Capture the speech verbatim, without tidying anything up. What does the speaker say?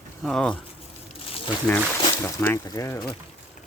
โอ้ รดน้ำดอกไม้ก็เด้อโอ้ย